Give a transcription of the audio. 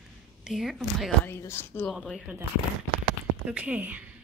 There. Oh my god, he just flew all the way from down there. Okay.